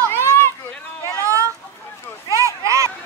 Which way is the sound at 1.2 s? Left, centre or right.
Right.